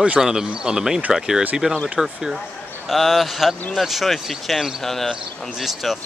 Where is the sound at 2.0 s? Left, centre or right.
Centre.